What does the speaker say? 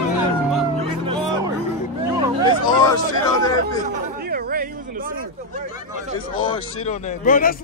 It's all shit on that bitch. He a rat, he was in the sewer. It's all shit on that bitch. Bro, that's